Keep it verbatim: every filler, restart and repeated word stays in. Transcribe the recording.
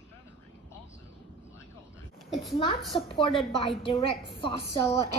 It's not supported by direct fossil.